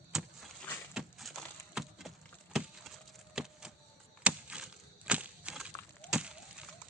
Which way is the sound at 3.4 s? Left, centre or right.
Centre.